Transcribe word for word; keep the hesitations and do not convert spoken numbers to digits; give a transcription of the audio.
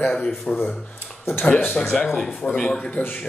Have you for the, the time Yeah, to sell your home exactly. I mean, before the market does shift.